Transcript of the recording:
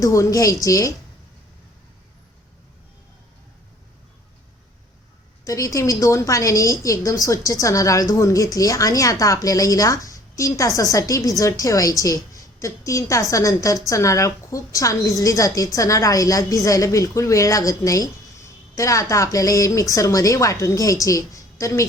धुवून घ्यायची. तर इथे मी 2 पाण्याने एकदम स्वच्छ चणा डाळ धुवून घेतली आणि आता आपल्याला हिला 3 तासासाठी भिजत ठेवायचे. तर 3 तासानंतर चणा डाळ खूप छान भिजली जाते. चणा डाळीला भिजायला बिलकुल वेळ लागत नाही. तर आता आपल्याला हे मिक्सरमध्ये वाटून घ्यायचे. तर